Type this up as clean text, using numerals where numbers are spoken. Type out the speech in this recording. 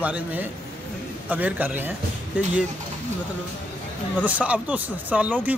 बारे में अवेयर कर रहे हैं कि ये मतलब अब तो सालों की।